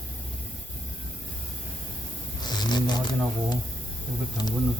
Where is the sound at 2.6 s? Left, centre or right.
Centre.